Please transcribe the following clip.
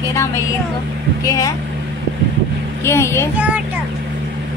क्या नाम है ये इनको? क्या है, क्या है ये?